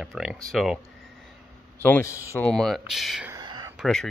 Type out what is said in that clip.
Ring. So there's only so much pressure.